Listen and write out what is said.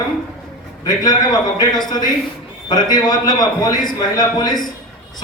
రెగ్యులర్గా మాకు అప్డేట్ వస్తుంది. ప్రతి వార్డులో మా పోలీస్, మహిళా పోలీస్.